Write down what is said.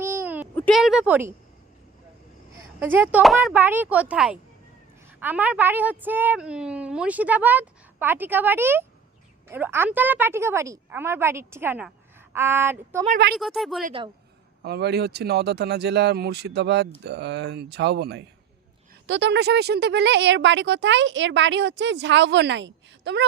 আমি 12-এ পড়ি। যে তোমার বাড়ি কোথায়? আমার বাড়ি হচ্ছে মুর্শিদাবাদ, পাটিকাবাড়ি, আমতলা পাটিকাবাড়ি আমার বাড়ির ঠিকানা। আর তোমার বাড়ি কোথায় বলে দাও। আমার বাড়ি হচ্ছে নওদা থানা জেলার মুর্শিদাবাদ, ঝাউবনায়। তো তোমরা সবাই শুনতে পেলে এর বাড়ি কোথায়। এর বাড়ি হচ্ছে ঝাউবনাই। তোমরা।